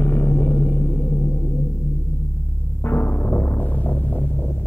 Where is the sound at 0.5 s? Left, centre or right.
Left.